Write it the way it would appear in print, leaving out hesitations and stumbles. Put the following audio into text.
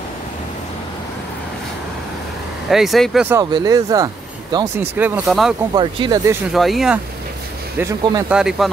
É isso aí, pessoal, beleza? Então se inscreva no canal e compartilha, deixa um joinha, deixa um comentário aí pra nós.